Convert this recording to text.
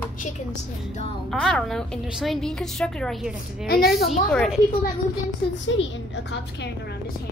Chickens and dogs. I don't know. And there's something being constructed right here that's very And there's a lot more people that moved into the city, and a cop's carrying around his hand.